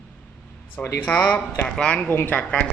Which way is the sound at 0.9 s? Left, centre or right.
Left.